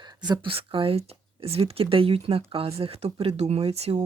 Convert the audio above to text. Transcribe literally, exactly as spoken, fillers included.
запускають, звідки дають накази, хто придумує ці.